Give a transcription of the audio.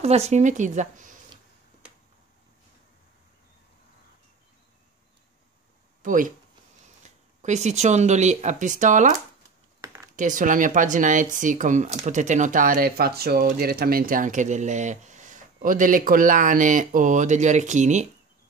Cosa si mimetizza? Poi questi ciondoli a pistola che sulla mia pagina Etsy, come potete notare, faccio direttamente anche delle collane o degli orecchini.